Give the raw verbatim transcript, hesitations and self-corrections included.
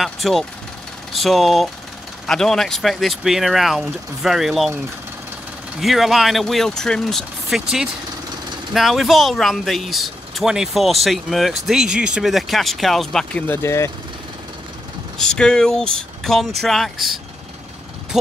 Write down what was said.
Up, so I don't expect this being around very long. Euroliner wheel trims fitted. Now we've all ran these twenty-four seat Mercs. These used to be the cash cows back in the day. Schools, contracts,